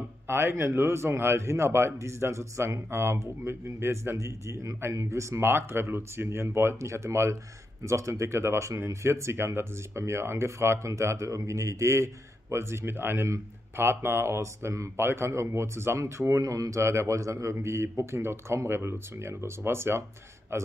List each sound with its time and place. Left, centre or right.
0.3 s speech: right